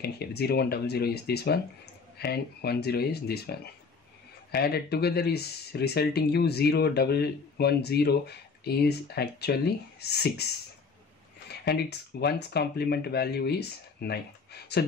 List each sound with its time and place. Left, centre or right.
0.0 s speech: left